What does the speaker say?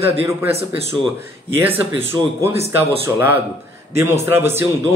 Verdadeiro por essa pessoa. E essa pessoa, quando estava ao seu lado, demonstrava ser um dom.